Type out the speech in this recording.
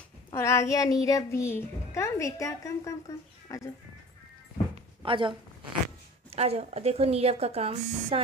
और आ गया नीरव भी। कम बेटा, कम कम कम, आ जाओ आ जाओ आ जाओ। और देखो नीरव का काम।